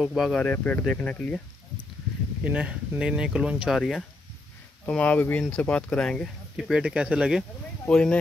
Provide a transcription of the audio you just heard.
लोग बाग आ रहे हैं पेड़ देखने के लिए, इन्हें नई नई कलोंच आ रही है। तो हम आप अभी इनसे बात कराएंगे कि पेड़ कैसे लगे और इन्हें।